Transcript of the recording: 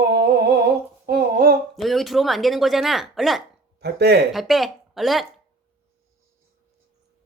너 여기 들어오면 안 되는 거잖아. 얼른 발 빼. 발 빼. 얼른.